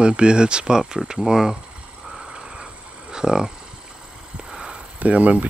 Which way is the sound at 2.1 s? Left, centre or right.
Right.